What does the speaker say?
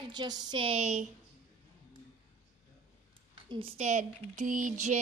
Just say instead DJ.